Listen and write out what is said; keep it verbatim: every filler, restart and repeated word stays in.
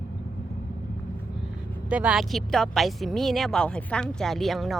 แต่ว่าคลิปต่อไปสิมีแนวเว้าให้ฟังจ้าเลี้ยงน้อง